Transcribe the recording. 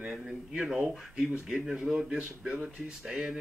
And you know, he was getting his little disability, staying